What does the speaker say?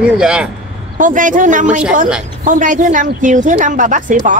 Hôm nay thứ năm anh Tuấn, hôm nay thứ năm, chiều thứ năm bà bác sĩ Võ.